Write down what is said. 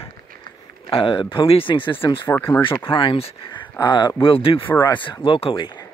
Policing systems for commercial crimes will do for us locally.